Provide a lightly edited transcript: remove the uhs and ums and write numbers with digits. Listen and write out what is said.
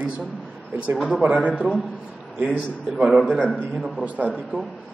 Gleason. El segundo parámetro es el valor del antígeno prostático.